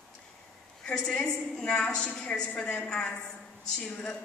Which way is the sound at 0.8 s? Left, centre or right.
Centre.